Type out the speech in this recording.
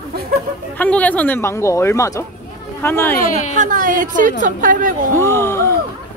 한국에서는 망고 얼마죠? 하나에. 하나에 7,800원.